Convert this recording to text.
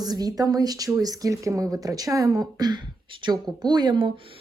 Звітами, що і скільки ми витрачаємо, що купуємо.